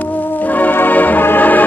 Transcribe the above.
(no speech)